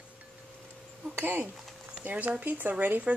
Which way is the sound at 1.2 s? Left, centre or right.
Right.